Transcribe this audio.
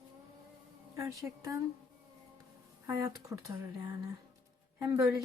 Gerçekten hayat kurtarır yani. Hem böyle.